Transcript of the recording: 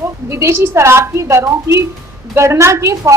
विदेशी शराब की दरों की गणना के।